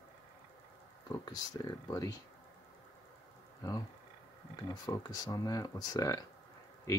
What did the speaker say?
Focus there, buddy. No, I'm gonna focus on that. What's that?